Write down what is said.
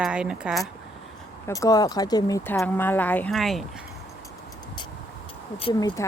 ายนะคะ แล้วก็เขาจะมีทางมาลายให้ เขาจะมีทาง